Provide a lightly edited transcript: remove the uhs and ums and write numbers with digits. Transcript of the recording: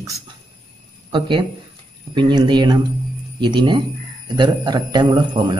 Okay, അപ്പം ഇനി എന്ത് ചെയ്യണം? ഇതിനെ ഇത് റെക്റ്റാങ്കുലർ ഫോമിലാണ്.